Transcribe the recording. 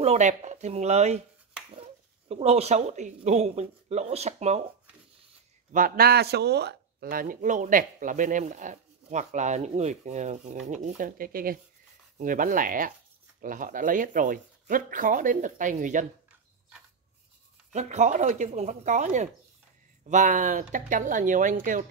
Lô đẹp thì mình lời, trúng lô xấu thì đủ mình lỗ sặc máu. Và đa số là những lô đẹp là bên em đã, hoặc là những người những cái người bán lẻ là họ đã lấy hết rồi, rất khó đến được tay người dân, rất khó thôi chứ vẫn có nha. Và chắc chắn là nhiều anh kêu.